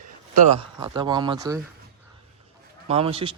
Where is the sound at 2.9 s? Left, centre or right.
Centre.